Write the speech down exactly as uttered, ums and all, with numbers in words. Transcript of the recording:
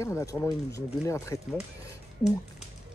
En attendant, ils nous ont donné un traitement où